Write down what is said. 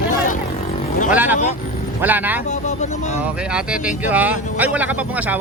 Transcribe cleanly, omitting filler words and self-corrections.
Wala na po? Wala na? Baba naman. Okay, ate, thank you ha. Ay, wala ka pa pong asawa?